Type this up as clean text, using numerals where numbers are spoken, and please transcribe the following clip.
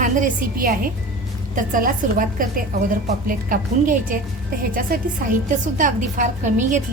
छान रेसिपी आहे. तर चला सुरुवात करते. अगोदर पापलेट कापून घ्यायचे. तर ह्याच्यासाठी साहित्यसुद्धा अगदी फार कमी घेतले.